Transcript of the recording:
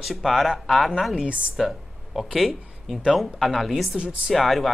Para analista, ok? Então, analista judiciário,